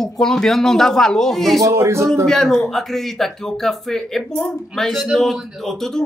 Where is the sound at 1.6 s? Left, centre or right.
Right.